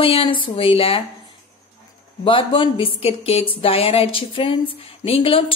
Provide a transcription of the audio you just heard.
சுவையில் Bourbon biscuit cakes தயாராகிடுச்சு friends. நீங்களும்.